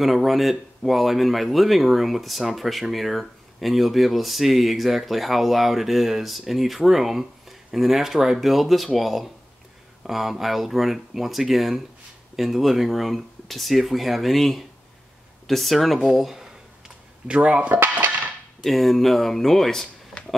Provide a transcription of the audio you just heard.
I'm going to run it while I'm in my living room with the sound pressure meter, and you'll be able to see exactly how loud it is in each room. And then after I build this wall, I'll run it once again in the living room to see if we have any discernible drop in noise.